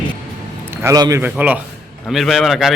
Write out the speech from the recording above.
હાલો અમીરભાઈ, ખોલો. અમીરભાઈ અમારા.